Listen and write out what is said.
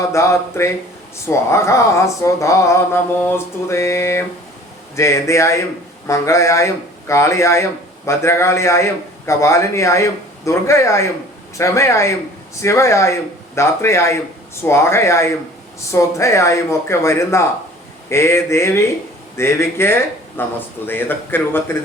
ധാത്രേ സ്വാഹാ സ്വധാ നമോസ്തുതേ. ജയന്തിയായും മംഗളയായും കാളിയായും ഭദ്രകാളിയായും കപാലിനിയായും ദുർഗയായും ക്ഷമയായും ശിവയായും ധാത്രിയായും സ്വാഹയായും സ്വധയായും ഒക്കെ വരുന്ന ഹേ ദേവി, ദേവിക്ക് നമസ്തുതേ. ഏതൊക്കെ രൂപത്തിൽ